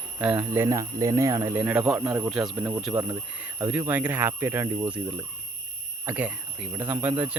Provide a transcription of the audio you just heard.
ലെനയാണ് ലെനയുടെ പാർട്ട്ണറെ കുറിച്ച്, ഹസ്ബൻഡിനെ കുറിച്ച് പറഞ്ഞത്. അവർ ഭയങ്കര ഹാപ്പി ആയിട്ടാണ് ഡിവോഴ്സ് ചെയ്തിട്ടുള്ളത്. ഓക്കെ, അപ്പോൾ ഇവിടെ സംഭവം എന്താ വെച്ചാൽ.